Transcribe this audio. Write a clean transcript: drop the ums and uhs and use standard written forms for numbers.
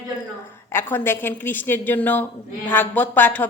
এখন দেখেন কৃষ্ণের জন্য ভাগবত পাঠ হবে।